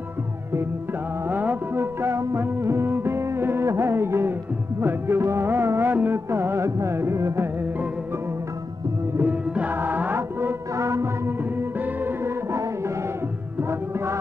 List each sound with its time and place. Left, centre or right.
1.3 s music: right
9.2 s music: right
13.6 s music: right